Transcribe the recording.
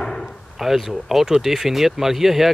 Also, Auto definiert mal hierher.